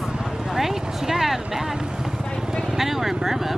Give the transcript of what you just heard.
Right? She gotta have a bag. I know we're in Burma,